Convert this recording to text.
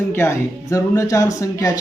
संख्या आहे. जर ऋण 4 संख्या.